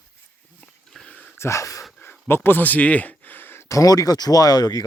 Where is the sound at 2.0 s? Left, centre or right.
Left.